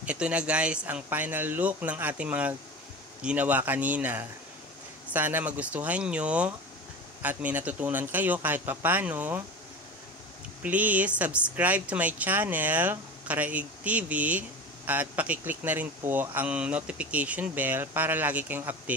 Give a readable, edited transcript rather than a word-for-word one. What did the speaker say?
Ito na guys ang final look ng ating mga ginawa kanina. Sana magustuhan nyo at may natutunan kayo kahit papano. Please subscribe to my channel, Caraig TV, at pakiclick na rin po ang notification bell para lagi kayong update.